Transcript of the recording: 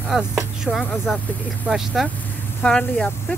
Az, şu an azalttık. İlk başta farlı yaptık.